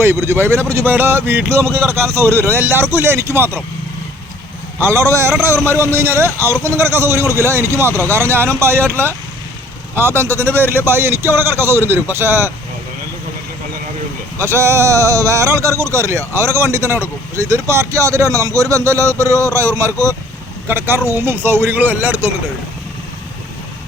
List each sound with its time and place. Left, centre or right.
0.0 s a man's voice: right
4.8 s a man's voice: right
14.3 s speech: right
20.7 s a man's voice: right